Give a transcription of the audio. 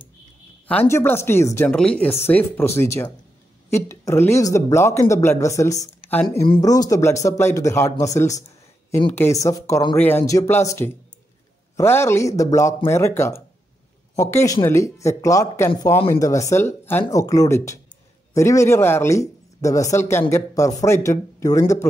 Angioplasty is generally a safe procedure. It relieves the block in the blood vessels and improves the blood supply to the heart muscles in case of coronary angioplasty. Rarely, the block may recur. Occasionally, a clot can form in the vessel and occlude it. Very, very rarely, the vessel can get perforated during the procedure.